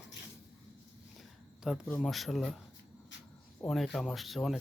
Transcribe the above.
তারপরে মাশাআল্লাহ অনেক আম আসছে, অনেক।